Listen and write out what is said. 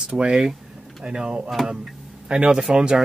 Way. I know the phones aren't.